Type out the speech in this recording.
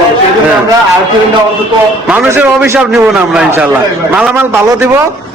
সেজন্য আমরা আউটসোর্সিংটা অন্তত মানুষের অভিশাপ নিব না আমরা ইনশাল্লাহ, মালামাল ভালো দিব।